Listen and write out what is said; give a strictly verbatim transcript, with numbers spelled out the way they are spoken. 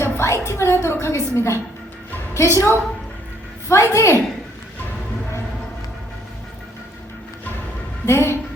파이팅을 하도록 하겠습니다. 계시록 파이팅! 네.